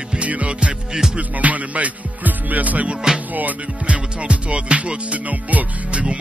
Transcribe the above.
P and can't forget Chris, my running mate. Chris from SA, what about car, nigga playing with Tonka toys and trucks sitting on buck. Nigga.